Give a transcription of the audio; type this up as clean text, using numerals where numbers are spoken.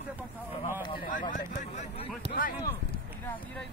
Vira, vira.